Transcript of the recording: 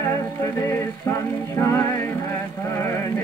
Yesterday's sunshine has turned.